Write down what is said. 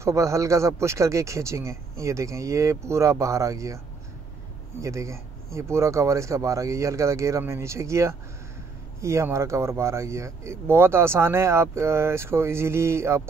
इसको बस हल्का सा पुश करके खींचेंगे। ये देखें, ये पूरा बाहर आ गया। ये देखें, ये पूरा कवर इसका बाहर आ गया। ये हल्का सा गियर हमने नीचे किया, ये हमारा कवर बाहर आ गया। बहुत आसान है, आप इसको इजीली आप।